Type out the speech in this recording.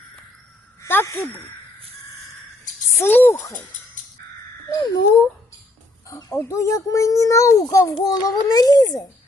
Так і будь. Слухай. Ну-ну. Ото як мені наука в голову не лізе.